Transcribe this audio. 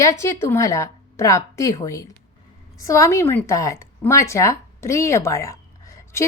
याची तुम्हाला प्राप्ती होईल. स्वामी म्हणतात, माझ्या प्रिय बाळा.